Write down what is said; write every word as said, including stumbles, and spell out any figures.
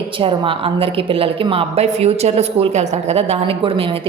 ఇచ్చారు మా అందరికీ పిల్లలకి. మా అబ్బాయి ఫ్యూచర్లో స్కూల్కి వెళ్తాడు కదా, దానికి కూడా మేమైతే.